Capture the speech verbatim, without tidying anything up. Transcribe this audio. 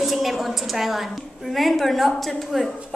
Putting them onto dry land. Remember not to pollute.